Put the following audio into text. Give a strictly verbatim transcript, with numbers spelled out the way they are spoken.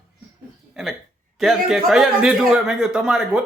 એને કે કે કઈ જ દીધું હોય. મેં કીધું તમારે.